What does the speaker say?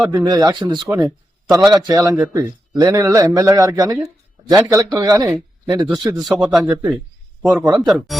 దీని మీద యాక్షన్ తీసుకొని త్వరగా చేయాలని చెప్పి లేని ఎమ్మెల్యే గారికి కానీ జాయింట్ కలెక్టర్ కానీ నేను దృష్టికి తీసుకుపోతా అని చెప్పి కోరుకోవడం జరుగుతుంది.